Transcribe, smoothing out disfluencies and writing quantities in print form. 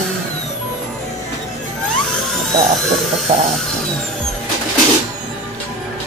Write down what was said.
Nag-aakyat pa sa akin.